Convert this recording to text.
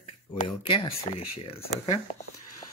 Oil gas ratios, okay?